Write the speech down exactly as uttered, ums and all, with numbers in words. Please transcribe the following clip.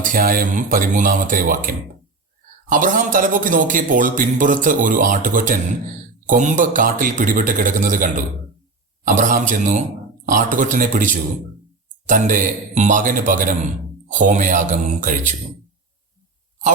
അധ്യായം പതിമൂന്നാമത്തെ വാക്യം. അബ്രഹാം തലപൊക്കി നോക്കിയപ്പോൾ പിൻപുറത്ത് ഒരു ആട്ടുകൊറ്റൻ കൊമ്പ് കാട്ടിൽ പിടിപെട്ട് കിടക്കുന്നത് കണ്ടു. അബ്രഹാം ചെന്നു ആട്ടുകൊറ്റനെ പിടിച്ചു, തന്റെ മകന് പകരം ഹോമയാഗം കഴിച്ചു.